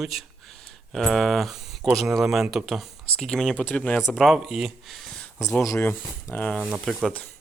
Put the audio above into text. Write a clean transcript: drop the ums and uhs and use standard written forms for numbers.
Кожен елемент, тобто скільки мені потрібно, я забрав і зложую, наприклад,